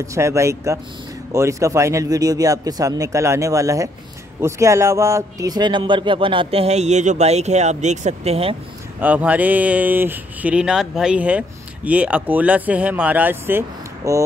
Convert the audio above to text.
अच्छा है बाइक का। और इसका फाइनल वीडियो भी आपके सामने कल आने वाला है। उसके अलावा तीसरे नंबर पे अपन आते हैं, ये जो बाइक है आप देख सकते हैं, हमारे श्रीनाथ भाई है, ये अकोला से है, महाराष्ट्र से। और।